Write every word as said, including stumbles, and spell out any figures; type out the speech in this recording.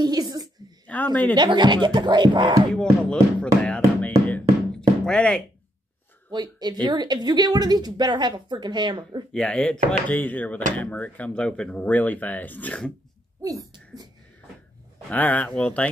These. I mean, if you wanna, never gonna get the creeper. If you want to look for that, I mean, it, quit it. Wait, if you're if you get one of these, you better have a freaking hammer. Yeah, it's much easier with a hammer. It comes open really fast. Wee. All right, well, thank.